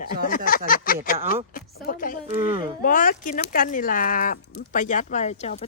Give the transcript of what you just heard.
ซ้อมจะสังเกตอะ เอา บ่กินนำกันนี่ล่ะ ประหยัดไว้ เจ้าไป